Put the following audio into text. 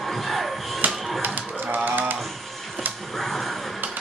아.